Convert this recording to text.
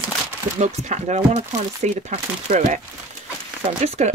The mug's patterned, and I want to kind of see the pattern through it. So I'm just going to,